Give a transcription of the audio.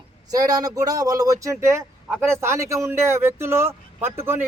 చేయడానికి కూడా వాళ్ళు వచ్చింటే అక్కడే స్థానికంగా ఉండే వ్యక్తులు పట్టుకొని.